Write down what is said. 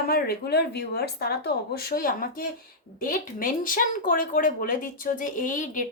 আমার regular viewers তারা তো অবশ্যই আমাকে ডেট মেনশন করে করে বলে দিচ্ছ যে এই ডেট।